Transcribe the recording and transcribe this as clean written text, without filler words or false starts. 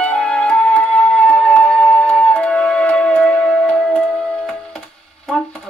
What?